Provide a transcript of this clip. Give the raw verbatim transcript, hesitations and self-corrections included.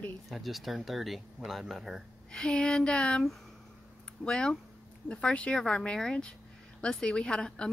I just turned thirty when I met her. And, um, well, the first year of our marriage, let's see, we had a, a